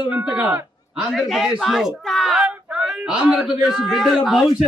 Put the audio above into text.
వింతగా ఆంధ్రప్రదేశ్ బిడ్డల భవిష్యత్.